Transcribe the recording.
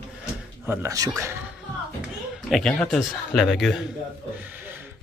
Hadd lássuk. Igen, hát ez levegő.